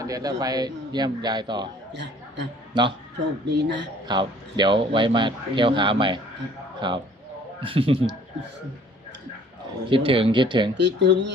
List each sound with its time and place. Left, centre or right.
0.0 s speech: centre
1.9 s a sound: right
2.8 s speech: centre
3.4 s speech: right
4.1 s speech: centre
9.9 s speech: right
10.8 s speech: right